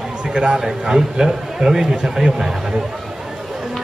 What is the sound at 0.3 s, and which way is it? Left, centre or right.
Speech, right.